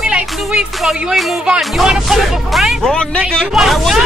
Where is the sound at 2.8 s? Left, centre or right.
Left.